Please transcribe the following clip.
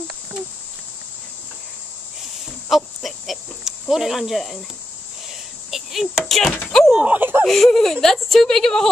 Oh, hold it under. Oh, that's too big of a hole.